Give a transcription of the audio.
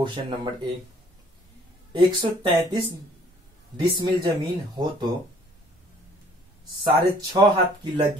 Question number 1, 133 decimal जमीन हो तो 6.5 हाथ की लगी।